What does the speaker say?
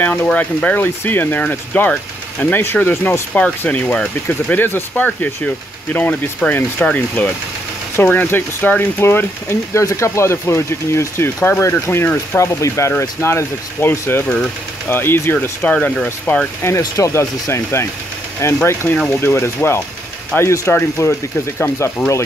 Down to where I can barely see in there and it's dark, and make sure there's no sparks anywhere, because if it is a spark issue, you don't want to be spraying the starting fluid. So we're going to take the starting fluid, and there's a couple other fluids you can use too. Carburetor cleaner is probably better. It's not as explosive or easier to start under a spark, and it still does the same thing. And brake cleaner will do it as well. I use starting fluid because it comes up really